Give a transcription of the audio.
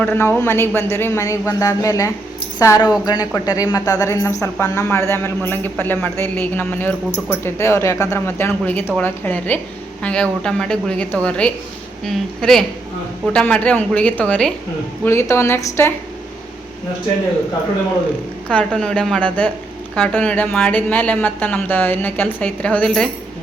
ನೋಡ್ರಿ, ನಾವು ಮನೆಗೆ ಬಂದಿವಿ. ಮನೆಗೆ ಬಂದಾದ್ಮೇಲೆ ಸಾರು ಒಗ್ಗರಣೆ ಕೊಟ್ಟೆ ರೀ. ಮತ್ತು ಅದರಿಂದ ಸ್ವಲ್ಪ ಅನ್ನ ಮಾಡಿದೆ, ಆಮೇಲೆ ಮೂಲಂಗಿ ಪಲ್ಯ ಮಾಡಿದೆ. ಇಲ್ಲಿ ಈಗ ನಮ್ಮ ಮನೆಯವ್ರಿಗೆ ಊಟಕ್ಕೆ ಕೊಟ್ಟಿದ್ದೆ ಅವ್ರು. ಯಾಕಂದ್ರೆ ಮಧ್ಯಾಹ್ನ ಗುಳಿಗೆ ತೊಗೊಳಕ್ಕೆ ಹೇಳ್ಯಾರ ರೀ. ಹಾಗೆ ಊಟ ಮಾಡಿ ಗುಳಿಗೆ ತೊಗೋರಿ. ರೀ, ಊಟ ಮಾಡಿರಿ, ಅವ್ನು ಗುಳಿಗೆ ತೊಗೋರಿ. ಗುಳಿಗೆ ತೊಗೊಂಡು ನೆಕ್ಸ್ಟ್ ನೆಕ್ಸ್ಟ್ ಏನು ಕಾರ್ಟೂನ್ ಮಾಡೋದು. ಕಾರ್ಟೂನ್ ವಿಡಿಯೋ ಮಾಡೋದು. ಕಾರ್ಟೂನ್ ವಿಡಿಯೋ ಮಾಡಿದ್ಮೇಲೆ ಮತ್ತು ನಮ್ದು ಇನ್ನೂ ಕೆಲಸ ಐತ್ರಿ, ಹೌದಿಲ್ಲ ರೀ?